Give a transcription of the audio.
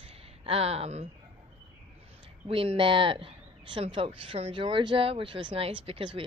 We met some folks from Georgia, which was nice because we